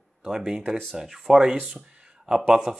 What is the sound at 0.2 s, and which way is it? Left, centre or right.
Speech, centre.